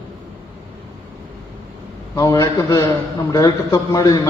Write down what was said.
ನಾವು ಯಾಕಂದ್ರೆ ನಮ್ಮ ಡೈರೆಕ್ಟರ್ ತಪ್ಪು ಮಾಡಿ.